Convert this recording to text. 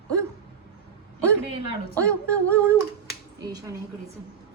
इकडे लाडू. ईशाने इकडे चल.